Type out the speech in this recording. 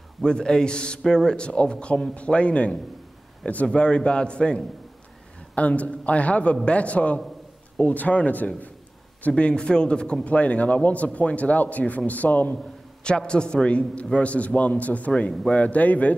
With a spirit of complaining. It's a very bad thing. And I have a better alternative to being filled with complaining, and I want to point it out to you from Psalm chapter 3, verses 1 to 3, where David